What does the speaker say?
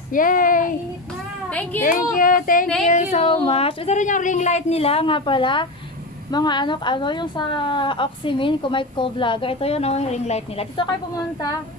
Yay! Thank you! Thank you, thank you so much. Ito rin yung ring light nila nga pala. Mga ano yung sa Oximin, kung may co-vlogger. Ito yun, oh, yung ring light nila. Dito kayo pumunta.